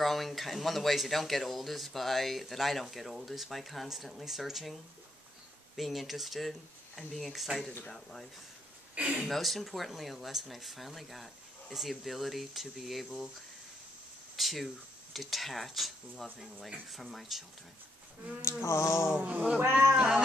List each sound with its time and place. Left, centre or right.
0.0 s speech: centre
5.8 s speech: centre
8.9 s speech: right
9.3 s speech: centre
14.3 s speech: centre
18.4 s a sound: left
19.6 s speech: right
20.0 s a sound: centre